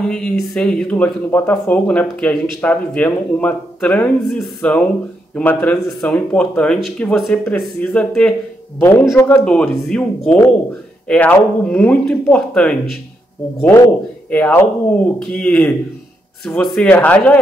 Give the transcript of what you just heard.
E ser ídolo aqui no Botafogo, né? Porque a gente está vivendo uma transição, uma transição importante que você precisa ter bons jogadores. E o gol é algo muito importante. O gol é algo que, se você errar, já